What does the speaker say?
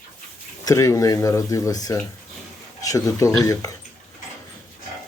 Три в неї народилося ще до того, як.